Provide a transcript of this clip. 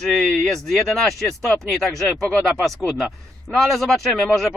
Jest 11 stopni, także pogoda paskudna. No ale zobaczymy, może.